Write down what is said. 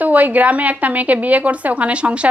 ওই গ্রামে একটা মেয়েকে বিয়ে করছে, ওখানে সংসার।